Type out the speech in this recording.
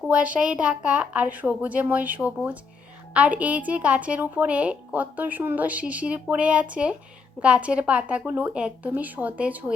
কুয়াশায় ঢাকা আর সবুজেময় সবুজ। আর এই যে গাছের উপরে কত সুন্দর শিশির পড়ে আছে, গাছের পাতাগুলো একদমই সতেজ হয়ে।